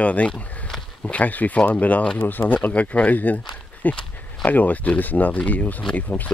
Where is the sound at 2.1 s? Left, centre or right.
Left.